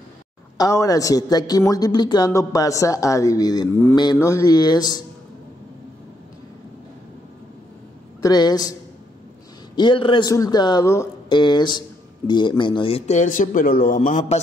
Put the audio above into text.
Ahora, si está aquí multiplicando, pasa a dividir. Menos 10, 3, y el resultado es 10, menos 10 tercios, pero lo vamos a pasar.